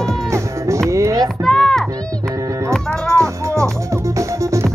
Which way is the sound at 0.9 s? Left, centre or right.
Right.